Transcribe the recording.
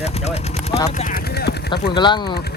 ครับ ถ้าคุณกำลัง